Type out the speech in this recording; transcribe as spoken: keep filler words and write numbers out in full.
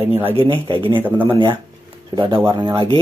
Ini lagi nih kayak gini teman-teman ya. Sudah ada warnanya lagi.